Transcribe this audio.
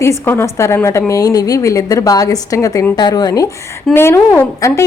తీసుకొని వస్తారనమాట. మెయిన్ ఇవి వీళ్ళిద్దరు బాగా ఇష్టంగా తింటారు అని. నేను అంటే.